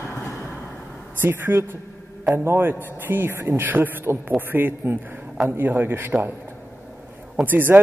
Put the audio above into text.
Sie führt erneut tief in Schrift und Propheten an ihrer Gestalt. Und sie selbst.